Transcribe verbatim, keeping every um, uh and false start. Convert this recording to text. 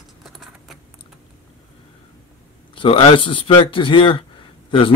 So as suspected here, there's